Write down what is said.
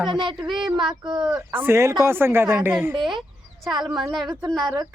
అనేటివి మాకు సేల్ కోసం కదండి. చాలా మంది అడుగుతున్నారు.